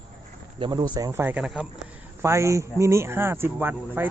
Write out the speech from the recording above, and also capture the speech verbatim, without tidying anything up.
เดี๋ยวมาดูแสงไฟกันนะครับ ไฟมินิ ห้าสิบ วัตต์ไฟ